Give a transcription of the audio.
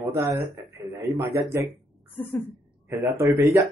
我覺得其實起碼1億，其實對比一。